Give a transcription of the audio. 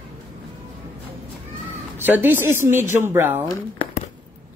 So this is medium brown.